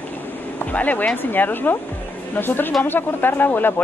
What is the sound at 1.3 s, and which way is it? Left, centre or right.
Speech, left.